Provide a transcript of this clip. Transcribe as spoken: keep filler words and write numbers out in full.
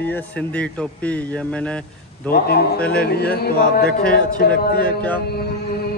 ये सिंधी टोपी ये मैंने दो दिन पहले ली है, तो आप देखें अच्छी लगती है क्या।